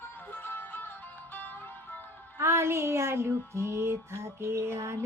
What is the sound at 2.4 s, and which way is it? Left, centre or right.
Music, right.